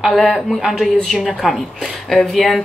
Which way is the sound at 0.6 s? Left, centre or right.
Centre.